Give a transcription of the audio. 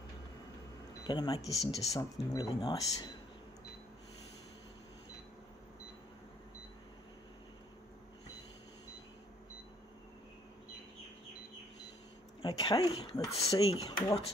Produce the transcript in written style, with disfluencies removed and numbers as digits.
Going to make this into something really nice. Okay, let's see what